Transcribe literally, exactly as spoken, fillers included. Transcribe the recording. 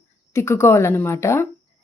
తిక్కుకోవాలన్నమాట.